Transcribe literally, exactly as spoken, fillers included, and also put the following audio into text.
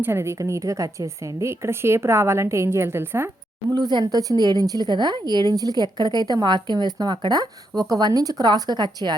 అనేది ఇక్కడ నీట్గా కట్ చేసేయండి. ఇక్కడ షేప్ రావాలంటే ఏం చేయాలి తెలుసా? లూజ్ ఎంత వచ్చింది? ఏడు ఇంచులు కదా. ఏడు ఇంచులకి ఎక్కడికైతే మార్కింగ్ వేస్తున్నామో అక్కడ ఒక వన్ ఇంచ్ క్రాస్గా కట్ చేయాలి.